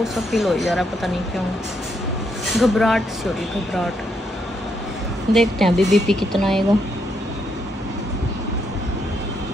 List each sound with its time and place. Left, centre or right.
0.0 s speech: centre
2.5 s speech: centre
5.3 s speech: centre